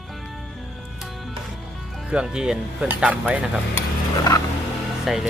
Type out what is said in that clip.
เครื่องที่เพิ่นตำไว้นะครับ ใส่เลย